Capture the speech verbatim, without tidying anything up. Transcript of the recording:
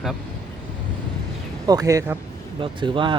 ครับ โอเคครับ เราถือว่า